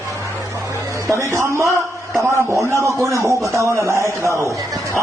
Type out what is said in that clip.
તમે ગામમાં, તમારા મોહલ્લામાં કોઈને મોં બતાવવાના લાયક ના રહો.